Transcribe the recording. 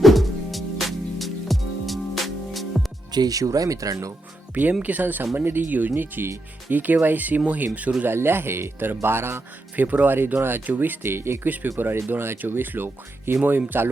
जय शिवराय मित्रांनो, PM किसान सन्मान निधी योजनेची eKYC मोहीम सुरू झाली आहे. तर 12 फेब्रुवारी 2024 ते 21 फेब्रुवारी 2024 लोक ही मोहीम चालू.